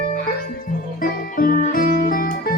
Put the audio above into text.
(no speech)